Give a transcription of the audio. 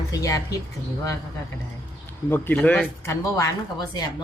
คือยาพิษคันว่าเขาก็ได้ บ่กินเลย คันบ่หวานมันก็บ่แซ่บเนาะ